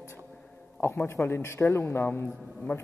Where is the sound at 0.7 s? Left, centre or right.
Left.